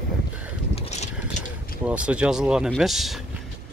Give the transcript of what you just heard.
Баасы жазылган эмес.